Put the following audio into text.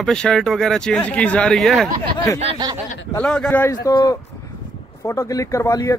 पे शर्ट वगैरह चेंज की जा रही है। हेलो गाइस, तो फोटो क्लिक करवा लिए।